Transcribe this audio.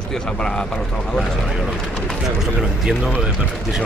Para los trabajadores. Por supuesto que lo entiendo perfectísimamente.